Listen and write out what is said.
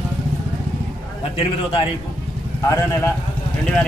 18వ తారీఖు 6వ నెల 2000.